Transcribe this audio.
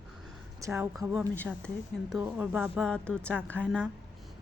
চাও খাবো আমি সাথে, কিন্তু ওর বাবা তো চা খায় না।